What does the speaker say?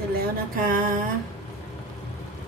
ร็จแล้วนะคะ